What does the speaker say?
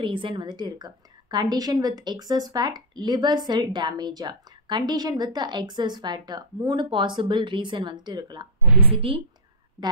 Reason வந்துட்டு இருக்குது. Condition with excess fat, liver cell டேமேஜா. Condition with excess fat மூணு possible reason வந்துட்டு இருக்கலாம். ஒபிசிட்டி,